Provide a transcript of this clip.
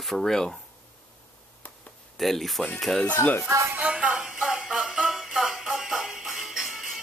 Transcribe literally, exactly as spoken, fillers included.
For real. Deadly funny, cuz look.